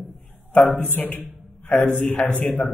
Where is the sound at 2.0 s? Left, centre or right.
Left.